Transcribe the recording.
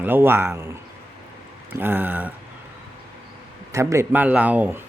ระหว่าง แท็บเล็ตบ้านเรา